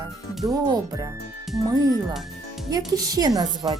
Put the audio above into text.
Добра, мила. Як іще назвати?